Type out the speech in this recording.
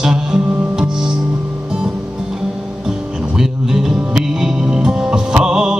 And will it be a fall?